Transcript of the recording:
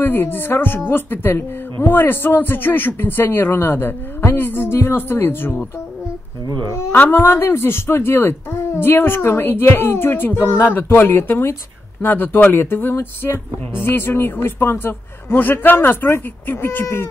Век. Здесь хороший госпиталь, море, солнце, что еще пенсионеру надо? Они здесь 90 лет живут. Ну да. А молодым здесь что делать? Девушкам и тетенькам надо туалеты мыть. Надо туалеты вымыть все. Здесь у них, у испанцев. Мужикам на стройке кирпичи.